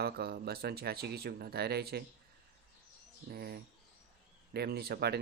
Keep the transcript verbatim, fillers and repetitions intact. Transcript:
આવક બસો છ્યાસી ક્યુસેક નોંધાઈ રહી છે ને ડેમની સપાટી.